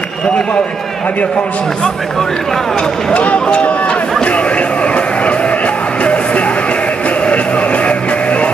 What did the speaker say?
Nowy Wałek, I'm Your Conscience.